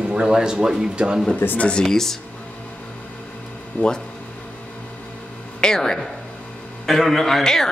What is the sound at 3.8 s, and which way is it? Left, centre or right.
Speech, left.